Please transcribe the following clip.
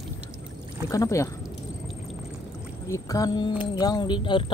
Ikan apa ya? Ikan yang di air.